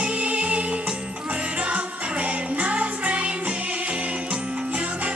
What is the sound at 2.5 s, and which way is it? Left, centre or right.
Music, right.